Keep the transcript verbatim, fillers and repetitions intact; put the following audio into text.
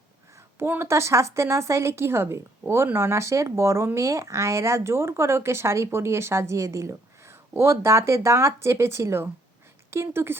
পূর্ণতা সাজতে না চাইলে কি হবে, ওর ননাসের বড় মেয়ে আয়রা জোর করে ওকে শাড়ি পরিয়ে সাজিয়ে দিল। ও দাঁতে দাঁত চেপেছিল, কিন্তু কিছু।